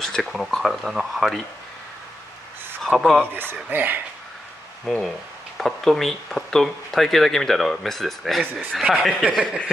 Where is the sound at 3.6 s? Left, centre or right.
Right.